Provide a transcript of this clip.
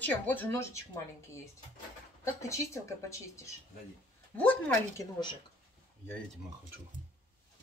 Чем? Вот же ножичек маленький есть. Как ты чистилкой почистишь? Подожди. Вот маленький ножик. Я этим и хочу.